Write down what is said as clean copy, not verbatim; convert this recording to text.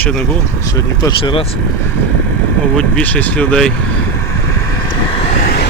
Ще не був, сьогодні перший раз. Мабуть, більшість людей.